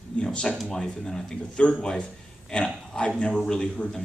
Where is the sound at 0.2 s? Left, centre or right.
Centre.